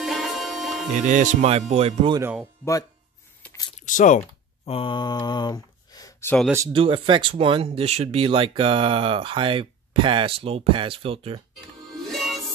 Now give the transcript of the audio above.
It is my boy Bruno. But so let's do effects one. This should be like a high pass, low pass filter.